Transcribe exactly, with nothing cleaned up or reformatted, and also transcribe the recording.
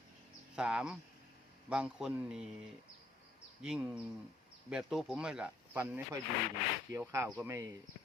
สาม บางคนนี่ ยิ่ง แบบตัวผมไม่ละฟันไม่ค่อยดีนี่เคี้ยวข้าวก็ไม่